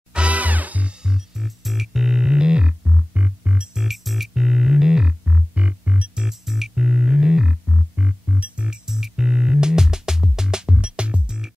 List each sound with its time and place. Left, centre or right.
0.1 s music: right
1.0 s music: centre
3.2 s music: right
3.5 s music: centre; by 6.0 s right
6.1 s music: centre
7.9 s music: right
8.6 s music: centre